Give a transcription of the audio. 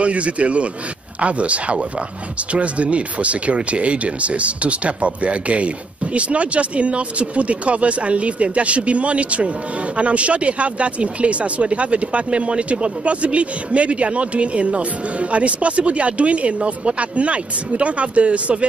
Don't use it alone. Others, however, stress the need for security agencies to step up their game. It's not just enough to put the covers and leave them. There should be monitoring. And I'm sure they have that in place as well. They have a department monitoring, but possibly maybe they are not doing enough. And it's possible they are doing enough, but at night we don't have the surveillance.